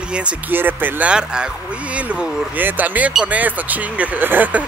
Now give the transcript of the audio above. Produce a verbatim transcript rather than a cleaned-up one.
Alguien se quiere pelar a Wilbur. Bien, también con esta chingue.